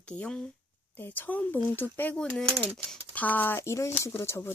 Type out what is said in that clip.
네, 처음 봉투 빼고는 다 이런 식으로 접어.